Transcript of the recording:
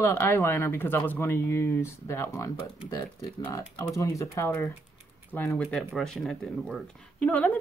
Out eyeliner because I was going to use that one, but that did not. I was going to use a powder liner with that brush and that didn't work. You know, let me